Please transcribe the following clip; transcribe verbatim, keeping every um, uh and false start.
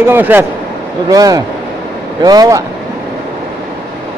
Meu chefe. Tudo bem? Eu,